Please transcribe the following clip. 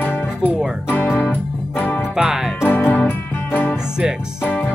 4, 5, 6.